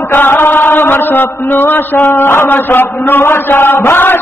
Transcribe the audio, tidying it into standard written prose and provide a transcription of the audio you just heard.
আমার স্বপ্ন আশা, আমার স্বপ্ন আশা।